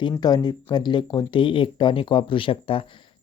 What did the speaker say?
तीन टॉनिकमधले कोणतेही एक टॉनिक वापरू शकता.